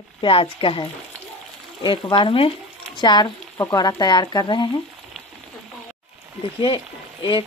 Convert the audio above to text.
प्याज का है। एक बार में 4 पकौड़ा तैयार कर रहे हैं। देखिए एक।